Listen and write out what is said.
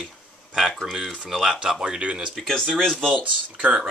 Pack removed from the laptop while you're doing this, because there is volts and current.